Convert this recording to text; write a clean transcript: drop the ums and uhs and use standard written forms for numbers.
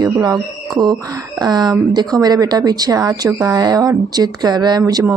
Blog को। देखो मेरा बेटा पीछे आ चुका है और जिद कर रहा है मुझे।